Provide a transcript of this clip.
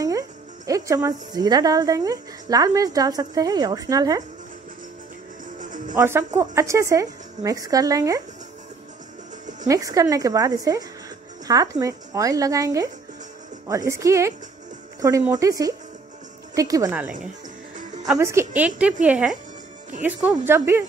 एक चम्मच ज़ीरा डाल देंगे, लाल मिर्च डाल सकते हैं, ये ऑप्शनल है। और सबको अच्छे से मिक्स कर लेंगे। मिक्स करने के बाद इसे हाथ में ऑयल लगाएंगे और इसकी एक थोड़ी मोटी सी टिक्की बना लेंगे। अब इसकी एक टिप ये है कि इसको जब भी